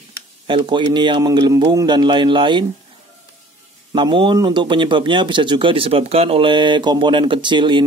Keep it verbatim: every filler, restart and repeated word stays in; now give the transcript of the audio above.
Elko ini yang menggelembung dan lain-lain. Namun untuk penyebabnya bisa juga disebabkan oleh komponen kecil ini.